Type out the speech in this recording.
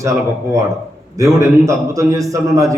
చాలా గొప్పవాడు. దేవుడు ఎంత అద్భుతం చేస్తాడో నా.